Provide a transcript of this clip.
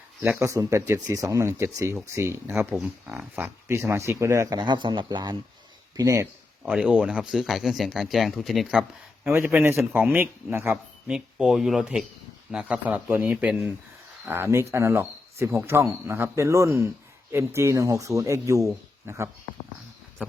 และก็ 0874217464 นะครับผมฝากพี่สมาชิกไว้ด้วยแล้วกันนะครับสำหรับร้าน พี่เนตรออดิโอนะครับซื้อขายเครื่องเสียงกลางแจ้งทุกชนิดครับ ไม่ว่าจะเป็นในส่วนของ mix นะครับ mix โปรยูโรเทคนะครับสำหรับตัวนี้เป็น mix อนาล็อก 16 ช่องนะครับ เป็นรุ่น MG 160 XU นะครับ ส